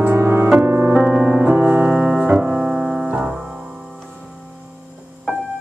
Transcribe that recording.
(no speech)